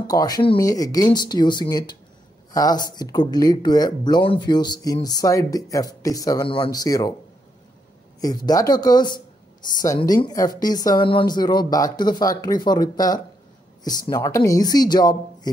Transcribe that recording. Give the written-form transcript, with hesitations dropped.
Cautioned me against using it as it could lead to a blown fuse inside the FT710. If that occurs, sending FT710 back to the factory for repair is not an easy job.